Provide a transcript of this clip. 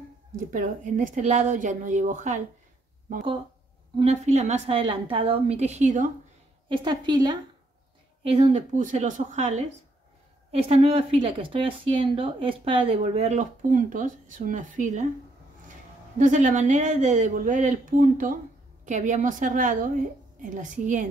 Pero en este lado ya no llevo ojal. Vamos una fila más adelantado mi tejido. Esta fila es donde puse los ojales. Esta nueva fila que estoy haciendo es para devolver los puntos, es una fila. Entonces la manera de devolver el punto que habíamos cerrado es la siguiente.